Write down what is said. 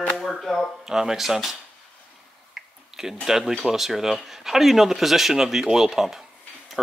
It worked out. That makes sense. Getting deadly close here, though. How do you know the position of the oil pump?